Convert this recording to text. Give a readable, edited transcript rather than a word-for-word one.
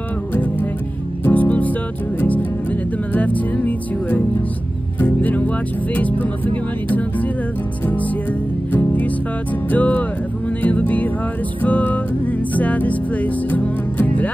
Away. Hey, goosebumps start to race the minute that my left hand meets your waist. And then I watch your face, put my finger on your tongue 'cause you love the taste, yeah. These hearts adore everyone they ever be hardest for. Inside this place is warm, but I